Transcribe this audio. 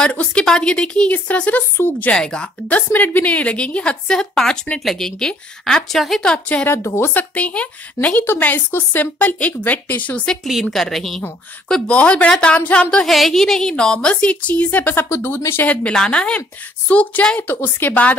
और उसके बाद ये देखिए इस तरह से ना सूख जाएगा, 10 मिनट भी नहीं लगेंगे, हद से हद 5 मिनट लगेंगे। आप चाहे तो आप चेहरा धो सकते हैं, नहीं तो मैं इसको सिंपल एक वेट टिश्यू से क्लीन कर रही हूँ। कोई बहुत बड़ा तामझाम तो है ही नहीं, नॉर्मल सी एक चीज है, बस आपको दूध में शहद मिलाना है, सूख जाए तो उसके बाद।